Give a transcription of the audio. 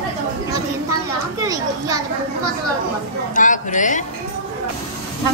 이거 진탕이야. 학교에 이거 이 안에 고구마 들어가는 거 맞아? 아, 그래?